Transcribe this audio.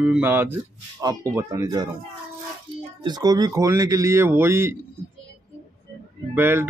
मैं आज आपको बताने जा रहा हूँ। इसको भी खोलने के लिए वही बेल्ट।